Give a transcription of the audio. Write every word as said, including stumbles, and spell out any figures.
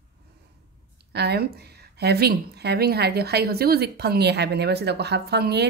I am having having ꯍꯥꯏꯔꯗꯤ ꯑꯩ ꯍꯧꯖꯤꯛ ꯍꯧꯖꯤꯛ ꯐꯪꯉꯦ ꯍꯥꯏꯕꯅꯦꯕ ꯁꯤꯗꯀꯣ ꯐꯪꯉꯦ।